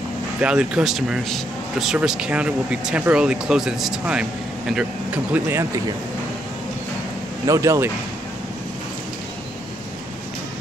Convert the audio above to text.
Valued customers, the service counter will be temporarily closed at this time, and they're completely empty here. No deli.